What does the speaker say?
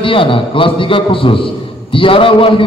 Diana kelas 3 khusus, Tiara Wahyu.